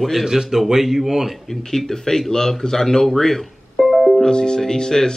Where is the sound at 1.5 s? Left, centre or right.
Centre.